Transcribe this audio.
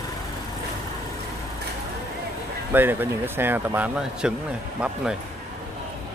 Đây là có những cái xe ta bán trứng này, bắp này.